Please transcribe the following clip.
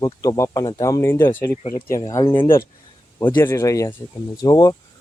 ભક્તો બાપાના ધામની અંદર શરીફર અત્યારે હાલની અંદર વધારી રહ્યા છે. તમે જોવો.